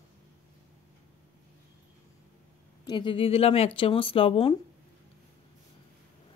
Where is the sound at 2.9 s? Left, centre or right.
Centre.